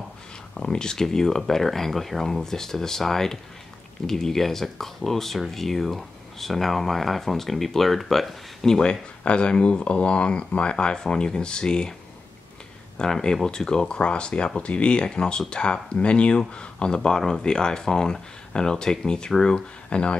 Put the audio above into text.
Let me just give you a better angle here. I'll move this to the side and give you guys a closer view. So now my iPhone's going to be blurred, but anyway, as I move along my iPhone, you can see that I'm able to go across the Apple TV. I can also tap menu on the bottom of the iPhone and it'll take me through, and now I